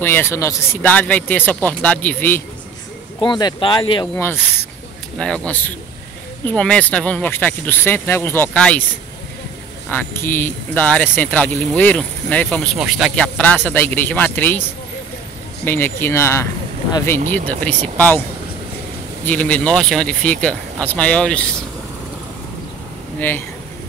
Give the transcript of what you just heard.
Conhece a nossa cidade vai ter essa oportunidade de ver com detalhe alguns momentos nós vamos mostrar aqui do centro, né, alguns locais aqui da área central de Limoeiro, né? Vamos mostrar aqui a Praça da Igreja Matriz, bem aqui na avenida principal de Limoeiro Norte, onde fica as maiores, né,